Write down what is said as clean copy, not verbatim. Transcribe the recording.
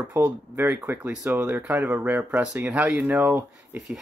Pulled very quickly, so they're kind of a rare pressing. And how you know if you